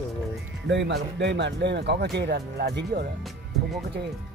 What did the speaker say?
Đây mà có cá trê là dính rồi đó, không có cá trê.